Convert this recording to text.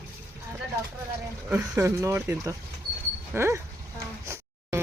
ನೋಡ್ತೀನಿ ತೊ. ಹಾಂ.